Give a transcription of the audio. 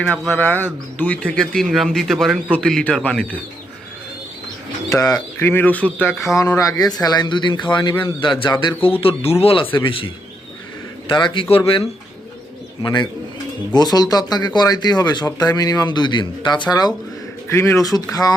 আপনারা 2 থেকে 3 গ্রাম দিতে পারেন প্রতি লিটার পানিতে। তা কৃমির ওষুধটা খাওয়ানোর আগে স্যালাইন 2 দিন খাওয়াই নেবেন। যাদের কবুতর দুর্বল আছে বেশি, তারা কি করবেন, মানে গোসল তো আপনাকে করাইতেই হবে সপ্তাহে মিনিমাম 2 দিন। তাছাড়াও কৃমির ওষুধ খাওয়া।